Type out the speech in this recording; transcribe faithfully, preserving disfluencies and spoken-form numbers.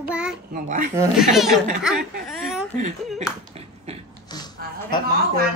Ngon quá. Hết mắm chưa?